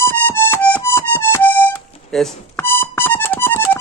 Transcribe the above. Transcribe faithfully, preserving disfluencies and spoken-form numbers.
Yes.